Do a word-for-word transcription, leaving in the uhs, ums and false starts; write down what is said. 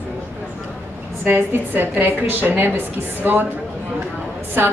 Zvezdice prekriše nebeski svod. Sad.